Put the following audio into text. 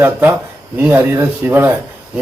தான் நீ அறிகிற சிவனை. நீ.